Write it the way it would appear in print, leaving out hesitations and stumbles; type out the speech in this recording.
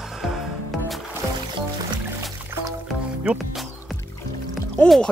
よっと。おお、